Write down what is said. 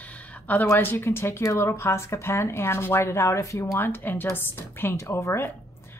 Otherwise, you can take your little Posca pen and white it out if you want and just paint over it.